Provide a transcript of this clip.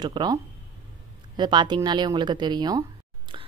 இருக்கிறோம். இதை பார்த்தீங்கனாலே உங்களுக்கு தெரியும்.